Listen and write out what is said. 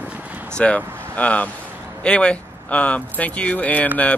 So, anyway, thank you, and